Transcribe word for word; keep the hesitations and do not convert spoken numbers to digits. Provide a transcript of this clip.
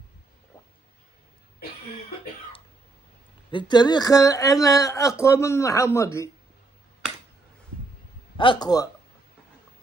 في التاريخ أنا أقوى من محمدي، أقوى.